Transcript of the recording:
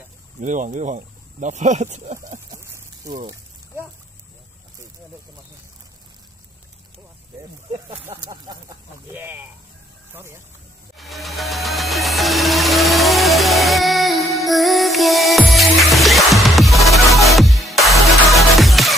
Gini bang, gini bang. Dapat. Tuh. Ya. Sorry ya.